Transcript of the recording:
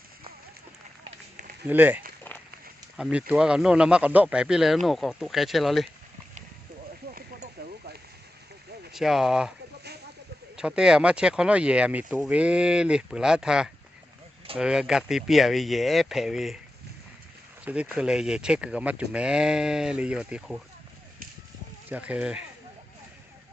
Nyi le, aˬ miˍ toꞈ a kaꞈ nawˬ na maˇ k'awꞈ dawˆ pehˍ piˇ leh nawˬ k'awꞈ toꞈ k'ai chehˇ law le. Chi a, chaw teˇ g'aˇ maˇ chehˇ hk'awꞈ nawˉ yehˬ aˬ miˍ toꞈ ve le peuˬ laˇ htaˇ, ngaˬ hui ga te piˇ a ve yehˬ ehˉ hpehꞈ ve. Chi teˇ hkui lehˬ yehˬ chehˇ kuiˬ kaꞈ maˇ cawˬ mehˍ le yawˇ te k'o. Chi hk'e.